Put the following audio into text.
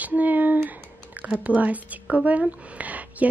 Такая пластиковая. Я